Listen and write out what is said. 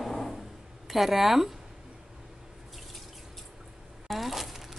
Garam.